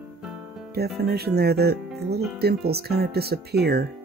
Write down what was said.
Definition there, the little dimples kind of disappear.